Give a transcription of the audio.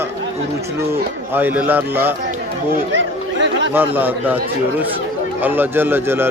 Oruçlu ailelerle bunlarla dağıtıyoruz. Allah Celle Celaluhu.